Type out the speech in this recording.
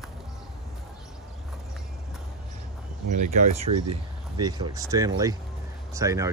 I'm going to go through the vehicle externally so you know